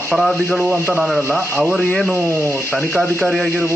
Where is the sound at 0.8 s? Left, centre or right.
Left.